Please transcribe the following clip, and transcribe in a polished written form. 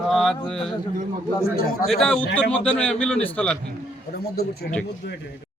আর এটা উত্তর মধ্যে মিলনস্থল আর কি। ঠিক।